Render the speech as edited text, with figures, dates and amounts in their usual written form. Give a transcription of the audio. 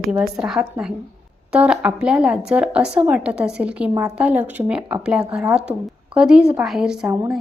दिवस राहत नाही. तर आपल्याला जर असं वाटत असेल की माता लक्ष्मी आपल्या घरातून कधीच बाहेर जाऊ नये.